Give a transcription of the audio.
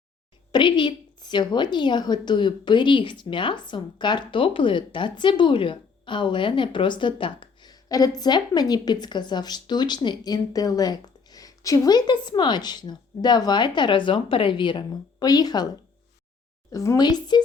Привіт! Сьогодні я готую пиріг з м'ясом, картоплею та цибулею, але не просто так. Рецепт мені підказав штучний інтелект. Чи вийде смачно? Давайте разом перевіримо. Поїхали! В мисці.